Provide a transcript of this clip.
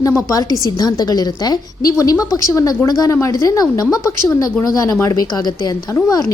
ನಮ್ಮ ಪಾರ್ಟಿ ಸಿದ್ಧಾಂತಗಳಿರುತ್ತೆ. ನೀವು ನಿಮ್ಮ ಪಕ್ಷವನ್ನ ಗುಣಗಾನ ಮಾಡಿದ್ರೆ ನಾವು ನಮ್ಮ ಪಕ್ಷವನ್ನ ಗುಣಗಾನ ಮಾಡಬೇಕಾಗತ್ತೆ ಅಂತಾನೂ ವಾರ್ನಿಂಗ್.